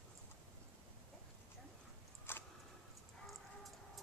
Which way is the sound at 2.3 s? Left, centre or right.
Left.